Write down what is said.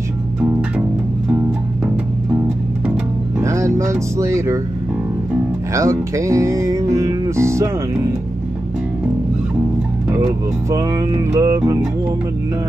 9 months later, out came the son of a fun-loving woman.